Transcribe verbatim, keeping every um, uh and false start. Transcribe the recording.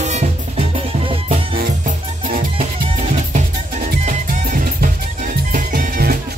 (no speech)